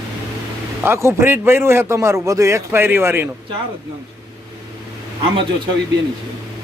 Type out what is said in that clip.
આખું ફ્રીજ ભર્યું છે તમારું બધું એક્સપાયરી વાળીનું. ચાર જ નંગ છે આમાં, જો છવી બેની છે.